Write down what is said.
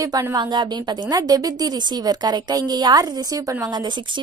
பண்ணுவாங்க அப்படின்னு பார்த்தீங்கன்னா டெபிட் தி ரிசீவர், கரெக்டாக? இங்கே யார் ரிசீவ் பண்ணுவாங்க அந்த 60?